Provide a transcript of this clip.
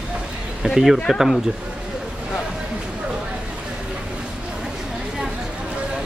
Это Юрка там будет.